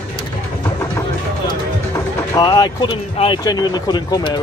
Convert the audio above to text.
I genuinely couldn't come here.